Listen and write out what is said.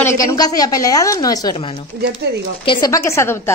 Con el que nunca se haya peleado no es su hermano. Ya te digo. Que sepa que es adoptado.